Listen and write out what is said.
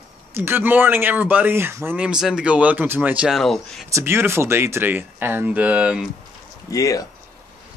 Good morning, everybody. My name is Endigo. Welcome to my channel. It's a beautiful day today, and yeah.